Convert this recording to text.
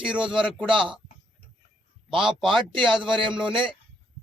ఈ రోజు వరకు కూడా మా పార్టీ ఆధ్వర్యంలోనే.